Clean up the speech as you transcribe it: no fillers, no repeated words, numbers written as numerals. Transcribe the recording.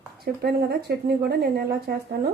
చెప్పాను కదా చట్నీ కూడా నేను ఎలా చేస్తానో.